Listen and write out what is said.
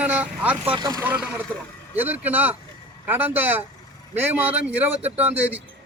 ஆர்ப்பாட்டம் போராட்டம் நடத்துகிறோம். எதற்குனா கடந்த மே மாதம் 28ஆம் தேதி.